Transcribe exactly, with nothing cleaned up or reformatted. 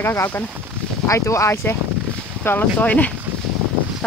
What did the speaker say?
Aika kaukana. Ai tuo, ai se. Tuolla on toinen.